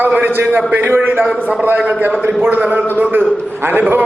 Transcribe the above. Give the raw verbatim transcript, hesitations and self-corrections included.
മരിച്ചു കഴിഞ്ഞാൽ പെരുവഴിയിലാകുന്ന സമ്പ്രദായങ്ങൾ കേരളത്തിൽ ഇപ്പോഴും നിലനിൽക്കുന്നുണ്ട്. അനുഭവം.